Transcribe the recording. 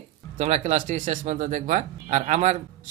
তোমরা ক্লাসটি শেষ পর্যন্ত দেখবা। আর আমার।